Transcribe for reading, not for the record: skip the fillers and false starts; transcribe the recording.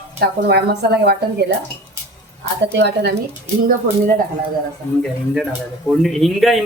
टाकून मसाला वाटण केलं. आता ते वाटण आम्ही हिंग फोडणीला टाकणार जरासं. हिंग, हिंग टाकायचं फोडणी, हिंग.